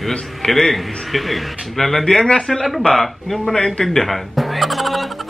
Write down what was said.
He was kidding. He's kidding. Naglalandian nga sila, ano ba? Hindi mo naintindihan.